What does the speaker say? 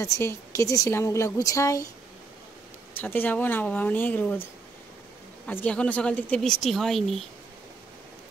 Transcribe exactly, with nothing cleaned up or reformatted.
আছে, কেচেছিলাম, ওগুলা গুছাই। ছাতে যাবো না বাবা, অনেক রোদ আজকে। এখনও সকাল দিক থেকে বৃষ্টি হয়নি।